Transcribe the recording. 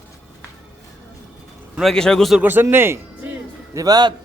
আপনারা কি সবাই গোসল করছেন নি? রিফাত?